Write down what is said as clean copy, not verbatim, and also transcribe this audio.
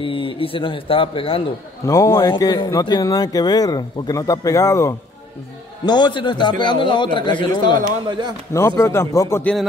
Y se nos estaba pegando. No, es que no tiene nada que ver, porque no está pegado. No, se nos estaba pegando en la otra cacerola. Que yo estaba lavando allá. No, pero tampoco tiene nada.